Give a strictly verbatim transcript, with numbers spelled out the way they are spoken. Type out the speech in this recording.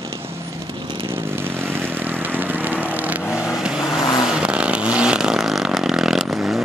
(no speech)